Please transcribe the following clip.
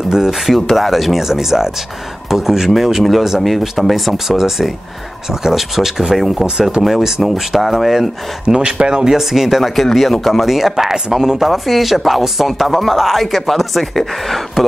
De filtrar as minhas amizades, porque os meus melhores amigos também são pessoas assim. São aquelas pessoas que veem um concerto meu e se não gostaram, não esperam o dia seguinte, é naquele dia no camarim, epá, esse mambo não estava fixe, epá, o som estava malaica, epá, não sei o quê.